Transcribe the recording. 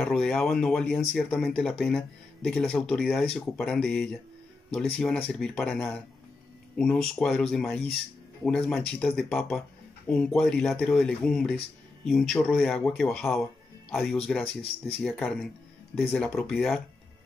Rodeaban no valían ciertamente la pena de que las autoridades se ocuparan de ella, no les iban a servir para nada. Unos cuadros de maíz, unas manchitas de papa, un cuadrilátero de legumbres y un chorro de agua que bajaba, a Dios gracias, decía Carmen, desde la propiedad.